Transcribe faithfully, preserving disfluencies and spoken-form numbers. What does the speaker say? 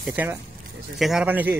Jajan, Pak. Jajan sarapan sih.